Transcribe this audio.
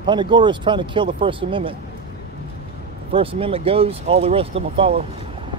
Punta Gorda is trying to kill the First Amendment. The First Amendment goes, all the rest of them follow.